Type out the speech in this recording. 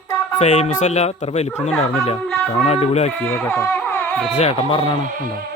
Famous അല്ല, അത്ര വലിപ്പമൊന്നും ഉണ്ടായിരുന്നില്ല. ഇതാണ് അടിപൊളിയാക്കിയതൊക്കെ കേട്ടോ. ഇവിടുത്തെ ചേട്ടൻ പറഞ്ഞാണ് കണ്ടോ.